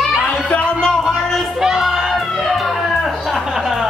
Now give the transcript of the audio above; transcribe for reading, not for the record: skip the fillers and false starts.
I found the hardest one! Yeah!